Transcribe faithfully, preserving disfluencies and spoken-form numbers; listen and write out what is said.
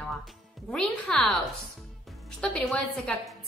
Greenhouse, что переводится как.